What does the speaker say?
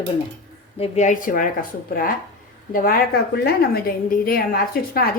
பாருங்க, இந்த இப்படி ஆயிடுச்சு வாழைக்காய் சூப்பராக. இந்த வாழைக்காய்க்குள்ளே நம்ம இதை நம்ம அரைச்சி வச்சுட்டோம். அதையும்.